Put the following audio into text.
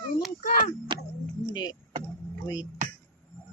Marunong ka. Hindi. Wait.